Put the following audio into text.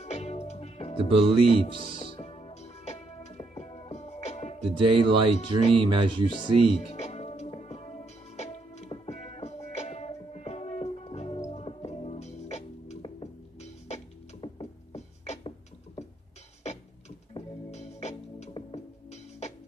The beliefs, the daylight dream as you seek.